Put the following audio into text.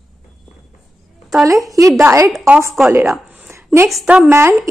তাহলে he died of cholera. Next, the man.